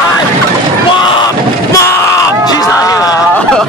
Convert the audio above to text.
Mom! Mom! She's not here.